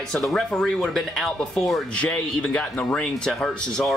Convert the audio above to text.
So the referee would have been out before Jey even got in the ring to hurt Cesaro.